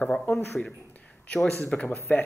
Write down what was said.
Of our unfreedom. Choices become a fetish.